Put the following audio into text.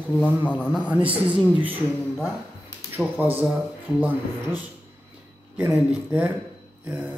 Kullanım alanı anestezi indüksiyonunda çok fazla kullanmıyoruz. Genellikle.